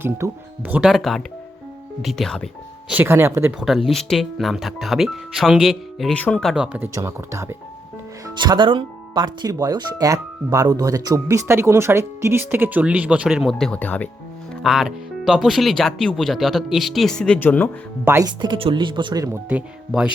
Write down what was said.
কিন্তু voter card দিতে হবে। সেখানে আপনাদের ভোটার লিস্টে নাম থাকতে হবে, সঙ্গে রেশন কার্ডও আপনাদের জমা করতে হবে। সাধারণ প্রার্থীর বয়স 1/12/2024 তারিখ অনুসারে 30 থেকে 40 বছরের মধ্যে হতে হবে। আর তপশিলি জাতি উপজাতি অর্থাৎ এসটি এসসিদের জন্য 22 থেকে 40 বছরের মধ্যে বয়স।